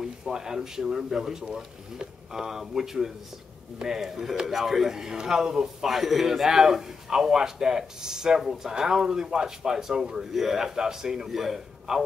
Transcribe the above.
When you fought Adam Schindler in Bellator, which was, man, that was a hell of a fight, man. I watched that several times. I don't really watch fights over again after I've seen them, but I